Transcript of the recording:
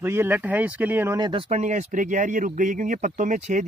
तो ये लट है, इसके लिए इन्होंने 10 पन्नी का स्प्रे किया है, ये रुक गई है क्योंकि पत्तों में छेद।